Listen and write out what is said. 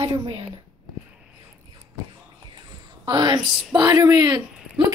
Spider-Man. I'm Spider-Man. Look.